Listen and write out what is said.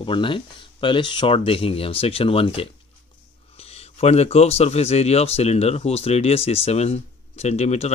पढ़ना है। पहले शॉर्ट देखेंगे हम सेक्शन 1 के। Find the curved surface area of cylinder whose radius is 7 centimeter.